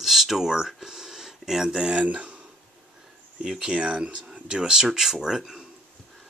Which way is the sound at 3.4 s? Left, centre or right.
Centre.